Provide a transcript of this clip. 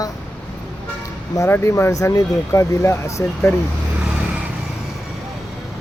मराठी माणसांनी धोका दिला असेल तरी.